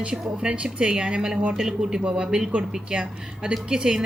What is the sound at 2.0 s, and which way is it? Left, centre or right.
Speech, centre.